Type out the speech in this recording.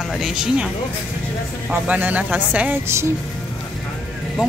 A laranjinha. Ó, a banana tá 7. Bom,